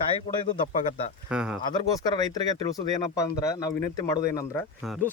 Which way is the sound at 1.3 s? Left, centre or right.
Centre.